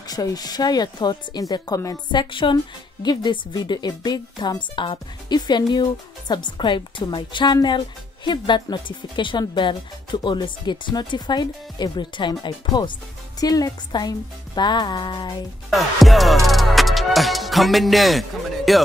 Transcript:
Sure you share your thoughts in the comment section. Give this video a big thumbs up. If you're new, subscribe to my channel. Hit that notification bell to always get notified every time I post. Till next time, bye. Yeah. Coming in. Yeah.